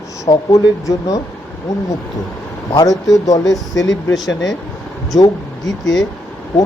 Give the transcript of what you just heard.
সকলের জন্য উন্মুক্ত। ভারতীয় দলের সেলিব্রেশনে যোগ দিতে।